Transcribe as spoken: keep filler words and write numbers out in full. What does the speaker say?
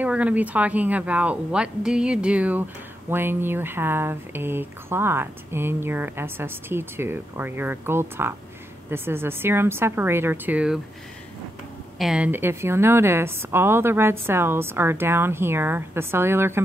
We're gonna be talking about what do you do when you have a clot in your S S T tube or your Goldtop. This is a serum separator tube, and if you'll notice, all the red cells are down here. The cellular